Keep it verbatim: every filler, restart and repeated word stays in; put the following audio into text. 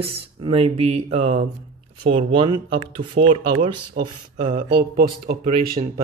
This may be uh, for one up to four hours of uh, post-operation.